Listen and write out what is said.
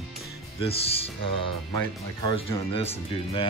This, my car's doing this and doing that.